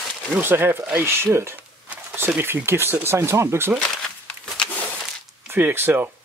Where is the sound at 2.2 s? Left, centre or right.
Right.